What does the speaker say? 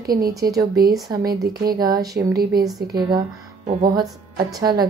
के नीचे जो बेस हमें दिखेगा, शिमरी बेस दिखेगा, वो बहुत अच्छा लग।